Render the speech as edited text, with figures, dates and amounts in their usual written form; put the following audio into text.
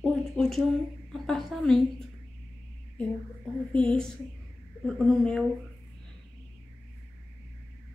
O de um apartamento. Eu ouvi isso no meu.